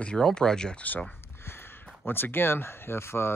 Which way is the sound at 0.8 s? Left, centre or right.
Left.